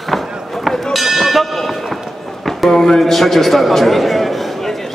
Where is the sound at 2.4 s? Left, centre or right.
Centre.